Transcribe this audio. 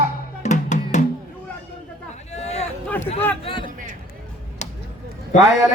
काय झालं?